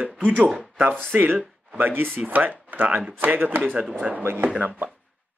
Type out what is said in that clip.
Tujuh tafsil bagi sifat ta'alluq. Saya akan tulis satu persatu bagi kita nampak.